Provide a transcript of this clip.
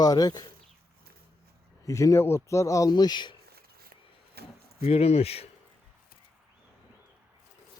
Mübarek. Yine otlar almış, yürümüş.